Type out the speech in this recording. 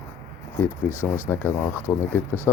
Підписуємось на канал, хто не підписався.